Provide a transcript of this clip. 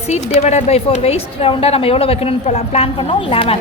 Seat divided by 4 waist ரவுண்டாக நம்ம எவ்வளோ வைக்கணும்னு பிளான் பண்ணோம்? 11.